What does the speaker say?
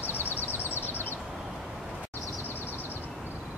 (no speech)